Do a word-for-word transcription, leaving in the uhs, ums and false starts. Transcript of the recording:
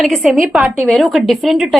మనకి semi party wear ఒక different.